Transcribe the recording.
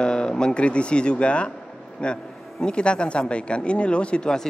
Mengkritisi juga. Nah, ini kita akan sampaikan, ini loh situasi.